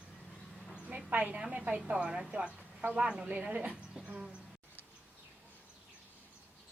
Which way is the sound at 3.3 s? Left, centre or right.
Right.